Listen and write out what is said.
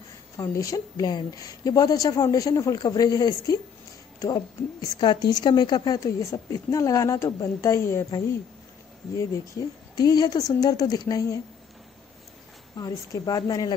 Foundation blend. ये बहुत अच्छा फाउंडेशन है, फुल कवरेज है इसकी। तो अब इसका तीज का मेकअप है तो ये सब इतना लगाना तो बनता ही है भाई। ये देखिए, तीज है तो सुंदर तो दिखना ही है। और इसके बाद मैंने